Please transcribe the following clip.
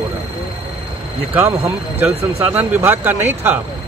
हो रहा। ये काम हम जल संसाधन विभाग का नहीं था।